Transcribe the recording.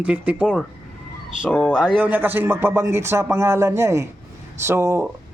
54. So ayaw niya kasing magpabanggit sa pangalan niya eh. So